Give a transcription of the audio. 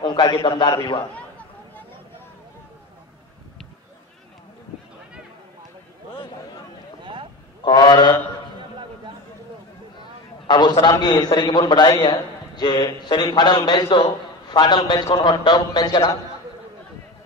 उनका के दमदार हुआ। और अब सानाम गे सरी के बन बड़ाई गया जे semi final match दो फाइनल मैच कोन हो टफ मैच कना।